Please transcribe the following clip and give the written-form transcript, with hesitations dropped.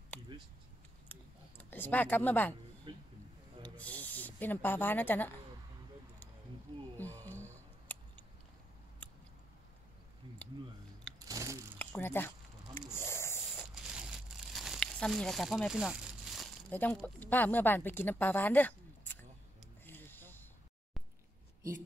สิพากลับมาบ้าน เป็นน้ำปลาหวานนะจ๊ะนะ คุณนะจ๊ะ ส่ำนี้ละจ้ะพ่อแม่พี่น้อง เดี๋ยวจั่งพาเมือบ้านไปกินน้ำปลาหวานเด้อ อีก